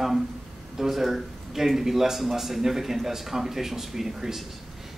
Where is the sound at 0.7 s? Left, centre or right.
Centre.